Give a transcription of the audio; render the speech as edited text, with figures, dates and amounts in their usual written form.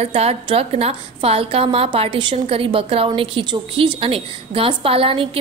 કરતા ટ્રકના ફાલકામાં પાર્ટીશન કરી બકરાઓને ખીચોખીચ અને ઘાસપાલાની કે